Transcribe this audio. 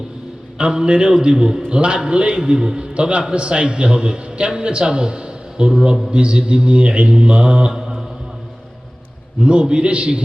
আমনেরেও দিব, লাগলেই দিব, তবে আপনি চাইতে হবে। কেমনে চাবো? ওর রব্বি জিদনি ইলমা। নবীরে শিখে।